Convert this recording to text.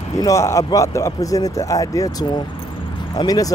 You know, I presented the idea to him. I mean, it's